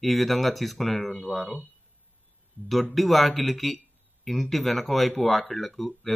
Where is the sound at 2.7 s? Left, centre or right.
Centre.